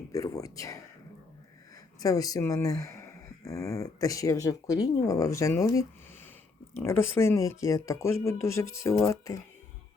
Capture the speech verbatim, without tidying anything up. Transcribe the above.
Обірвати. Це ось у мене те, що я вже вкорінювала, вже нові рослини, які я також буду живцювати.